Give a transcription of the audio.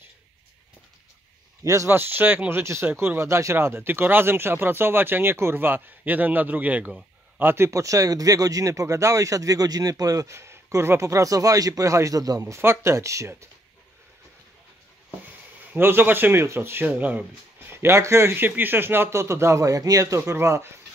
Jest was trzech, możecie sobie, kurwa, dać radę. Tylko razem trzeba pracować, a nie, kurwa, jeden na drugiego. A ty po trzech, 2 godziny pogadałeś, a 2 godziny kurwa, popracowałeś i pojechałeś do domu. Fuck that shit. No zobaczymy jutro, co się narobi. Jak się piszesz na to, to dawaj. Jak nie, to kurwa.